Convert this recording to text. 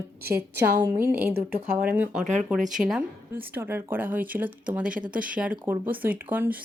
হচ্ছে চাউমিন, এই দুটো খাবার আমি অর্ডার করেছিলাম। নুডলসটা অর্ডার করা হয়েছিল, তোমাদের সাথে তো শেয়ার করবো। Sweetcorn.